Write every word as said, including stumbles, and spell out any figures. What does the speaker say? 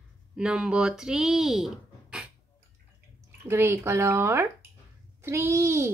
Number three. Grey color three.